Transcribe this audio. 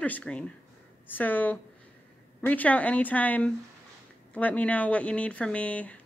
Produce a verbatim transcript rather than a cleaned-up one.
Screen. So reach out anytime. Let me know what you need from me.